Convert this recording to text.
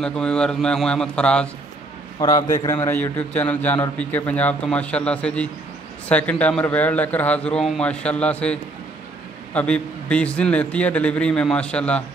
Viewers, मैं हूं अहमद फराज और आप देख रहे हैं मेरा यूट्यूब चैनल जानवर पीके पंजाब। तो माशाल्लाह से जी सेकंड टाइमर वेड़ लेकर हाज़िर हुआ हूँ। माशाल्लाह से अभी 20 दिन लेती है डिलीवरी में माशाल्लाह।